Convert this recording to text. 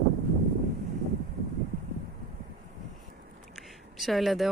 Şöyle de.